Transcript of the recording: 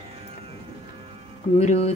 Guru.